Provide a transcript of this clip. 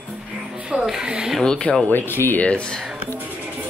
And look how awake he is.